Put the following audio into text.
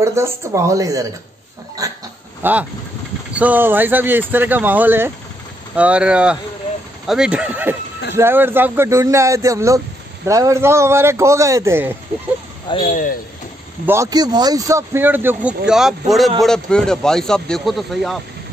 जबरदस्त माहौल है इधर का। हाँ सो भाई साहब ये इस तरह का माहौल है। और अभी ड्राइवर साहब को ढूंढने आए थे हम लोग, ड्राइवर साहब हमारे खो गए थे। बाकी भाई साहब पेड़ देखो, क्या बड़े बड़े पेड़ है भाई साहब, देखो तो सही आप।